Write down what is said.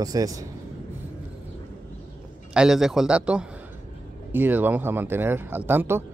Entonces, ahí les dejo el dato y les vamos a mantener al tanto.